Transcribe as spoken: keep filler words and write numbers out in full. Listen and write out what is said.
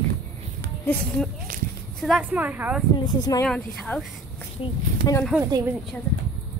This is so that's my house and this is my auntie's house because we went on holiday with each other.